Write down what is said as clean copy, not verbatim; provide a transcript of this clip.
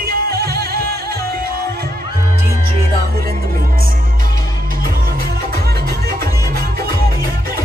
DJ Rahul in the mix.